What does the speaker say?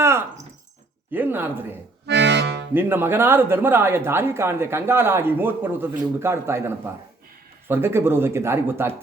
ಏನ್ ನಾರದ್ರೆ, ನಿನ್ನ ಮಗನಾದ ಧರ್ಮರಾಯ ದಾರಿ ಕಾಣದೆ ಕಂಗಾಲಾಗಿ ಹಿಮವತ್ ಪರ್ವತದಲ್ಲಿ ಹುಡುಕಾಡ್ತಾ ಇದ್ದಾನಪ್ಪ. ಸ್ವರ್ಗಕ್ಕೆ ಬರುವುದಕ್ಕೆ ದಾರಿ ಗೊತ್ತಾಗ್ತಾ.